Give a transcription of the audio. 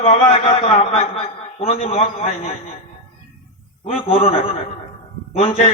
বাবা, এটা তোর আব্বা কোনোদিন মদ খায়নি, তুমি করো না। পঞ্চায়েত।